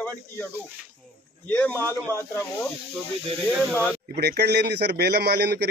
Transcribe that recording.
ఎవరికి ఇయ్యడు. ఏ మాలు మాత్రము ఏ మాలు ఇప్పుడు ఎక్కడ లేనిది సార్ బేలం మాల్ ఎందుకు?